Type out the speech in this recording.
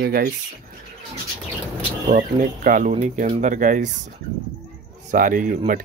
Guys. तो अपने colony के अंदर गाइस सारी।